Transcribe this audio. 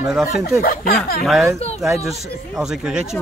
Dat vind ik. Ja. Maar hij dus, als ik een ritje